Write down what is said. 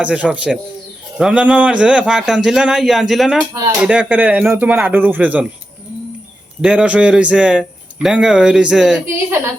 আছে সব সেল। রমজান মামার যে ফাট আনছিল না, ইয়ে আনছিল না, এটা করে এনে তোমার আডুর উপরে জল, ঢেঁড়স হয়ে রয়েছে, ডেঙ্গা হয়ে রয়েছে। না।